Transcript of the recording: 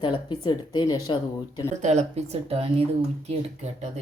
തിളപ്പിച്ചെടുത്തതിന് ശേഷം അത് ഊറ്റണം. തിളപ്പിച്ചിട്ടോ ഇനി ഇത് ഊറ്റിയെടുക്കുക കേട്ടോ. അത്.